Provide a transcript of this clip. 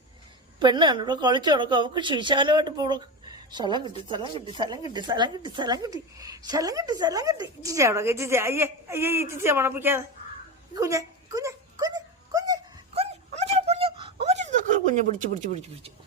പെണ്ണ് കണ്ടു കളിച്ചു നടക്കും. അവൾക്ക് ശിശാലമായിട്ട് ഇപ്പോൾ ഇവിടെ സ്ഥലം കിട്ടി, സ്ഥലം കിട്ടി, സ്ഥലം കിട്ടി, സ്ഥലം കിട്ടി, സ്ഥലം കിട്ടി, സ്ഥലം കിട്ടി, സ്ഥലം കിട്ടി. ഇച്ചിരി അവിടെ ഇച്ചിരി, അയ്യേ അയ്യേ, ഇച്ചിരി മണപ്പിക്കാതെ. കുഞ്ഞെ കുഞ്ഞെ കുഞ്ഞെ കുഞ്ഞെ കുഞ്ഞ്, അമ്മച്ചിയുടെ കുഞ്ഞു, അമ്മച്ചിയുടെ തക്കറ് കുഞ്ഞെ പിടിച്ച് പിടിച്ച് പിടിച്ച് പിടിച്ച്.